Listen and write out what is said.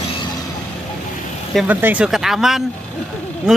Yang penting suket aman.